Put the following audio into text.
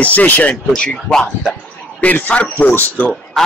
650 per far posto.